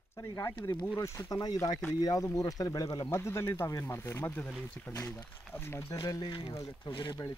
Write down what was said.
Sir, ಈಗ ಹಾಕಿದ್ರಿ 3 ವರ್ಷ ತನಕ ಇದು ಹಾಕಿದ್ರಿ, ಯಾವುದು 3 ವರ್ಷದಲ್ಲಿ ಬೆಳೆ ಬರಲ್ಲ. ಮಧ್ಯದಲ್ಲಿ ತಾವೇನು ಮಾಡ್ತೀರಿ? ಮಧ್ಯದಲ್ಲಿ ಹೆಚ್ಚು ಕಡಿಮೆ ಈಗ ಮಧ್ಯದಲ್ಲಿ ಇವಾಗ ತೊಗರಿ ಬೆಳೆ.